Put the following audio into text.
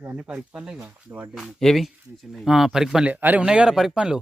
ఇవన్నీ పరికి పనులే. ఏవి? పరికి పండ్లే. అరే ఉన్నాయి కదా పరికి పండ్లు.